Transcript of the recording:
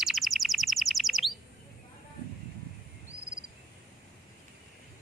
(no speech)